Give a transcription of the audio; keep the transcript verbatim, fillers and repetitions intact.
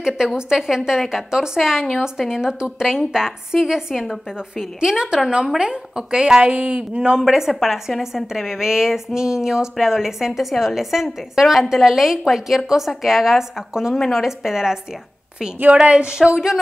Que te guste gente de catorce años teniendo tú treinta sigue siendo pedofilia. Tiene otro nombre, ¿ok? Hay nombres, separaciones entre bebés, niños, preadolescentes y adolescentes. Pero ante la ley, cualquier cosa que hagas con un menor es pederastia. Fin. Y ahora el shoujo no